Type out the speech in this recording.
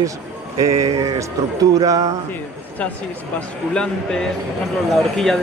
Estructura. Sí, chasis basculante, por ejemplo, la horquilla.